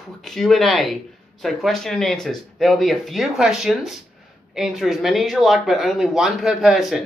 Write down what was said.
Q&A. So question and answers. There will be a few questions. Answer as many as you like, but only one per person.